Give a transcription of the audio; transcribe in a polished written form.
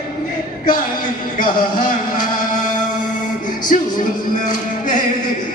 കളി കാണാം ശൂലം.